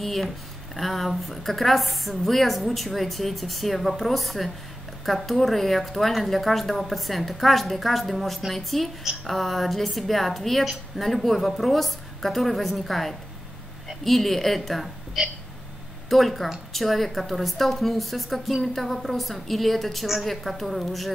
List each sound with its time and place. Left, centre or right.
0.0 s speech: centre
15.2 s hiccup: centre
16.1 s speech: centre